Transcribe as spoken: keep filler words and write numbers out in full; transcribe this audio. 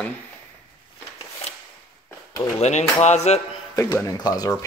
Little linen closet, big linen closet, or